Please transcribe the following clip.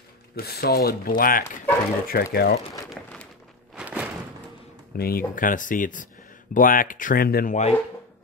The solid black for you to check out. I mean, you can kind of see it's black trimmed in white.